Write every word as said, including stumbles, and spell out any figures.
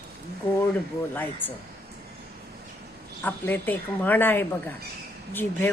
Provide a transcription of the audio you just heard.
गोड बोलायचं. आपले ते एक म्हण आहे बघा, जिभे.